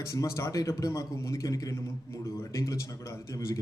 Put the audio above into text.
Cinema start అయ్యేటప్పుడే మాకు ముందుకు వెనక్కి రెండు మూడు అడ్డంకులు వచ్చినా కూడా ఆదిత్య మ్యూజిక్.